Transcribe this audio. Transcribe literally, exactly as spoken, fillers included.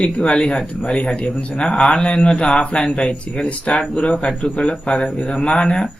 வழிகாட்டும் வழிகாட்டி அப்படின்னு சொன்னால், ஆன்லைன் மற்றும் ஆஃப்லைன் பயிற்சிகள். ஸ்டார்ட் ப்ரோ கற்றுக்கொள்ள பல விதமான.